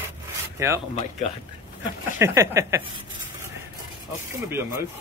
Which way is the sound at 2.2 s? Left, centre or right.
Centre.